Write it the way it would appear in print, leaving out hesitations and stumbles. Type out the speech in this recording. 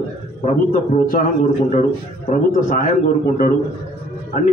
ప్రభుత్వ ప్రోత్సాహం కోరుకుంటాడు, ప్రభుత్వ సహాయం కోరుకుంటాడు. అన్ని.